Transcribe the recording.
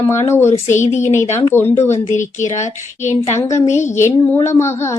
ஒரு செய்தியினை தான் கொண்டு வந்திருக்கிறார். என் தங்கமே, என் மூலமாக.